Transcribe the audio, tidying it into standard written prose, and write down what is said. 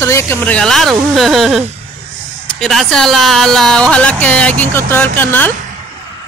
Día que me regalaron. Gracias a la, ojalá que alguien encontró el canal.